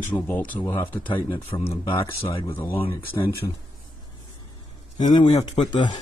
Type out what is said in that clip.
Bolt, so we'll have to tighten it from the back side with a long extension. And then we have to put the